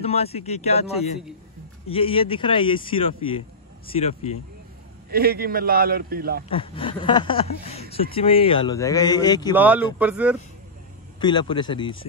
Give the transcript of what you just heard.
बदमाशी की क्या चाहिए? ये दिख रहा है, ये सिर्फ ये एक ही में लाल और पीला। सच्ची में यही हाल हो जाएगा। ये एक ही लाल ऊपर से पीला पूरे शरीर से।